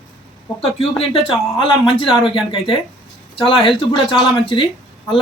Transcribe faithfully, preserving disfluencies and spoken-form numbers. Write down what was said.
ఒక్క క్యూబ్ తింటే చాలా మంచిది ఆరోగ్యానికి అయితే, చాలా హెల్త్ కూడా చాలా మంచిది.